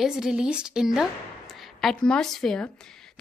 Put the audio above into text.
Is released in the atmosphere.